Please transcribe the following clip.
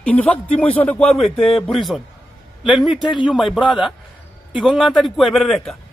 In fact, moiso onde kwarwete prison. Let me tell you, my brother, igo ng'a ntari kweberereka.